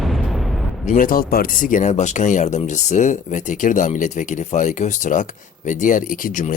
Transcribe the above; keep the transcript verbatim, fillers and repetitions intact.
Cumhuriyet Halk Partisi Genel Başkan Yardımcısı ve Tekirdağ Milletvekili Faik Öztrak ve diğer iki Cumhuriyet